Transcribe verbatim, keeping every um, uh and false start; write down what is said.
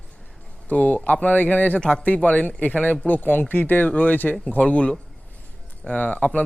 তো আপনারা এখানে এসে থাকতেই পারেন। এখানে পুরো কংক্রিটের রয়েছে ঘরগুলো। আপনাদের।